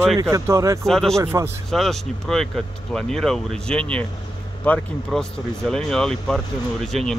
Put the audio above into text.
Je to rekao u drugoj fazi. Sadašnji projekat planira uređenje parking prostora i zelenila, ali parterno uređenje.